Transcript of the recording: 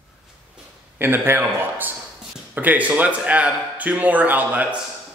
in the panel box. Okay, so let's add two more outlets.